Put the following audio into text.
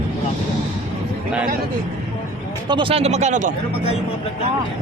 Ayan. Ito, Boss Lando, magkano to?